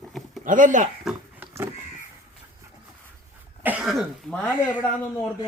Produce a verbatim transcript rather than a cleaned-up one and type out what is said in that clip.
അതല്ല, മാല എവിടാന്നൊന്ന് ഓർത്ത്.